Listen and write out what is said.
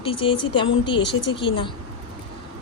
চেয়েছি তেমনটি এসেছে কি না।